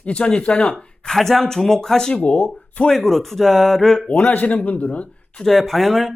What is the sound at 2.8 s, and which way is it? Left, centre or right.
A man's voice, centre.